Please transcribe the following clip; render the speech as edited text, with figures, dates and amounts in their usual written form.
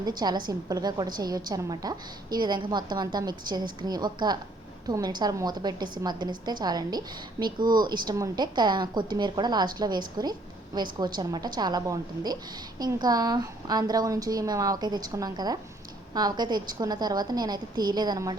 చాలా సింపుల్గా కూడా చేయొచ్చు అనమాట. ఈ విధంగా మొత్తం అంతా మిక్స్ చేసేసుకుని ఒక 2 మినిట్స్ అలా మూత పెట్టేసి మగ్గనిస్తే చాలండి. మీకు ఇష్టం ఉంటే కొత్తిమీర కూడా లాస్ట్లో వేసుకోవచ్చు అనమాట. చాలా బాగుంటుంది. ఇంకా ఆంధ్ర నుంచి మేము ఆవకాయ తెచ్చుకున్నాం కదా, ఆవకాయ తెచ్చుకున్న తర్వాత నేనైతే తీయలేదనమాట.